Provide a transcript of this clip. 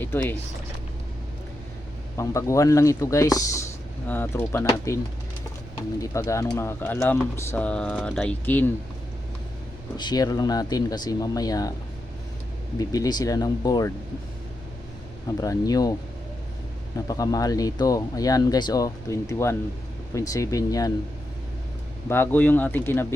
Ito eh. Pangbaguhan lang ito guys, tropa natin. Hindi pa gaano nakakaalam sa Daikin. Share lang natin kasi mamaya bibili sila ng board na brand new. Napakamahal nito. Ayan guys, oh, 21.7 yan. Bago yung ating kinabit.